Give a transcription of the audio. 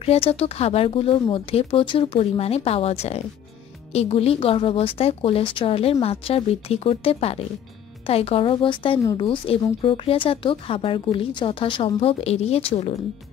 প্রক্রিয়াজাত খাবারগুলোর মধ্যে প্রচুর পরিমাণে পাওয়া যায়। এগুলি গর্ভাবস্থায় কোলেস্টেরলের মাত্রা বৃদ্ধি করতে পারে। তাই গর্ভাবস্থায় নুডলস এবং প্রক্রিয়াজাত খাবারগুলি যথাসম্ভব এড়িয়ে চলুন।